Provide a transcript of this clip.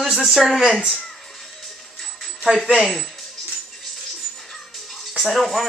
Lose this tournament. Type thing. Because I don't want